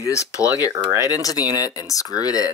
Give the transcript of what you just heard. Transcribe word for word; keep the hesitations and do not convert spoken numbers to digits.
You just plug it right into the unit and screw it in.